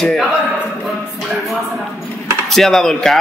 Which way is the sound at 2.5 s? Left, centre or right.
Centre.